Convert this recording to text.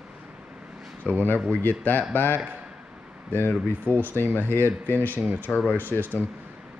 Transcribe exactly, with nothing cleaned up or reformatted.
So whenever we get that back, then it'll be full steam ahead, finishing the turbo system.